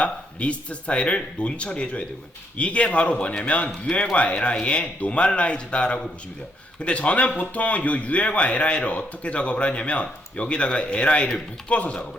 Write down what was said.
List style을 none 처리해줘야 되고요. 이게 바로 뭐냐면 UL과 LI의 normalize다라고 보시면 돼요. 근데 저는 보통 요 UL과 LI를 어떻게 작업을 하냐면 여기다가 LI를 묶어서 작업을.